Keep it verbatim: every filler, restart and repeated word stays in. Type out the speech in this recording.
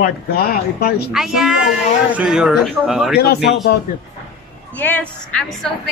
Award ka. Ipa, show your Ayan. Award. Show your uh, Tell us how recognition. About it. Yes, I'm so.